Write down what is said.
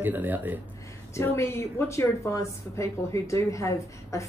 Get that out there. Tell me, what's your advice for people who do have a